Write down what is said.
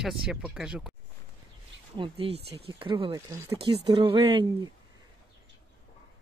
Зараз я покажу. От дивіться, які кролики, такі здоровенні.